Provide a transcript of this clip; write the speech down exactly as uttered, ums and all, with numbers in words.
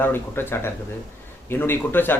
எல்லாருடைய குற்றச்சாட்டாக இருக்குது. என்னுடைய குற்றச்சாட்டு.